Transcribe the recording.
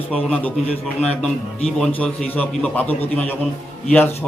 পরগনা, দক্ষিণ চব্বিশ পরগনা একদম দ্বীপ অঞ্চল সেই সব, কিংবা পাথর প্রতিমা যখন ইয়াস ঝড়।